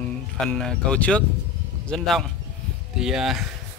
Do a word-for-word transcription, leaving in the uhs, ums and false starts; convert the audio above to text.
Phần cầu trước dẫn động thì.